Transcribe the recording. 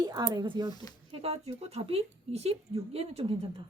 R, A. 그래서 10개 해가지고 답이 26. 얘는 좀 괜찮다.